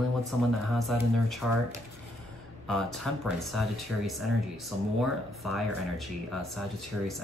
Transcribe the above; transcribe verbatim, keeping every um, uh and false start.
With someone that has that in their chart. Uh, Temperance, Sagittarius energy. So more fire energy, uh, Sagittarius.